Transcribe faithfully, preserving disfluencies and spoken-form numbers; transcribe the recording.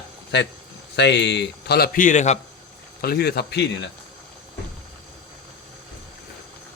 ใส่ใส่ทรพีเลยครับ ทรพีหรือทัพพี่นี่แหละ